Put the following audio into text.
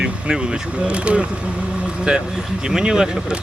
Невеличкою косою. Це і мені легше працювати.